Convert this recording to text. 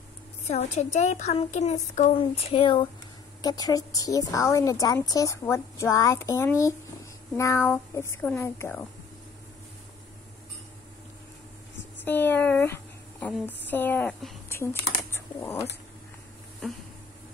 So today Pumpkin is going to get her teeth all in the dentist with Drive Annie. Now it's gonna go there and there. Change the tools.